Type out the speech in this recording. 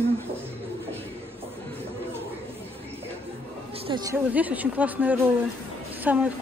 Кстати, вот здесь очень классные роллы. Самые